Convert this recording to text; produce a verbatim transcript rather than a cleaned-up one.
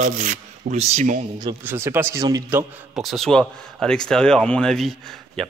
ou, ou le ciment. Donc je ne sais pas ce qu'ils ont mis dedans pour que ce soit à l'extérieur. À mon avis, il n'y a